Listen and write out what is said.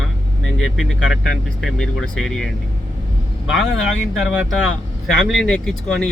నేను చెప్పింది కరెక్ట్ అనిపిస్తే మీరు కూడా షేర్ చేయండి. బాగా తాగిన తర్వాత ఫ్యామిలీని ఎక్కించుకొని.